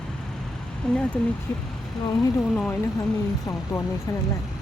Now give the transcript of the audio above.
วันนี้อาจจะมีคลิปลองให้ดูน้อยนะคะ มีสองตัวนี้แค่นั้นแหละ